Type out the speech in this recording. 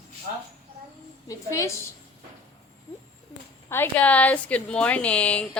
Big fish. Hi guys, good morning.